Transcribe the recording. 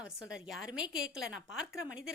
அவர் சொல்றார், யாருமே கேட்கல, நான் பார்க்கிற மனிதர்.